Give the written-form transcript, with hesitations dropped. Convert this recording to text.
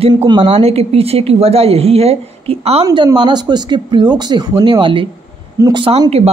दिन को मनाने के पीछे की वजह यही है कि आम जनमानस को इसके प्रयोग से होने वाले नुकसान के बारे।